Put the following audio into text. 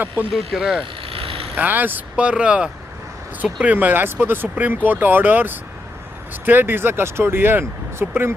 ಅಪ್ಪಂದು ಕೆರೆ. As per the Supreme Court orders, state is a custodian. Supreme.